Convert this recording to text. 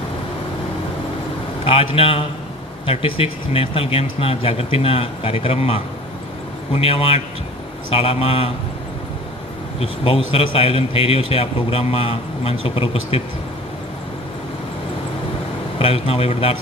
આજના 36 નેશનલ ગેમ્સના જાગૃતિના કાર્યક્રમમાં પુનિયાવાંટ શાળામાં બહુ સરસ આયોજન થઈ રહ્યું છે. આ પ્રોગ્રામમાં મંચ ઉપર ઉપસ્થિત પ્રાયોજના વહીવટદાર.